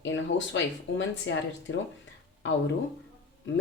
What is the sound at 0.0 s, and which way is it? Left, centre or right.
Speech, left.